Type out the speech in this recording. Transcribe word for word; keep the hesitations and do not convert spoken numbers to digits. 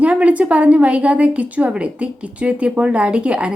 ഞാൻ വിളിച്ചു പറഞ്ഞു. വൈകാതെ കിച്ചു അവിടെ എത്തി. കിച്ചു എത്തിയപ്പോൾ ഡാഡിക്ക്.